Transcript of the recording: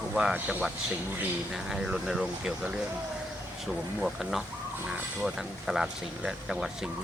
ผู้ว่าจังหวัดสิงห์บุรีนะให้รณรงค์เกี่ยวกับเรื่อง สวมหมวกกันน็อกนะทั่วทั้งตลาดสิงห์และจังหวัดสิงห์บุรี